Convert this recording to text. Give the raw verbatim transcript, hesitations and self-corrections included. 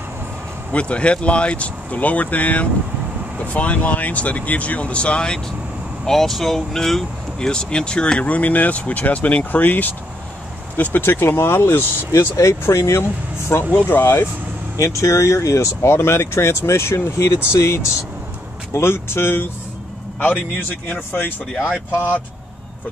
With the headlights, the lower dam, the fine lines that it gives you on the side. Also new is interior roominess, which has been increased. This particular model is, is a premium front-wheel drive. Interior is automatic transmission, heated seats, Bluetooth, Audi music interface for the iPod, for